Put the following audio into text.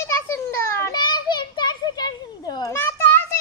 সুন্দর। না, তার সোয়েটার সুন্দর। না, তোর।